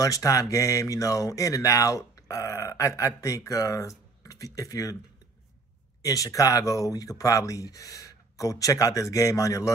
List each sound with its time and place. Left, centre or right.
0.0 s speech: left
6.0 s speech: left